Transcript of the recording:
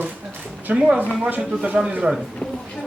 Чому вас звинувачують у державній зраді?